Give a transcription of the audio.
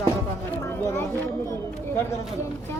महाराज होते. त्यांच्या.